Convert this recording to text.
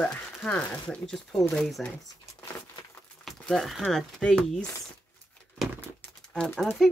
That had, let me just pull these out, that had these, and I think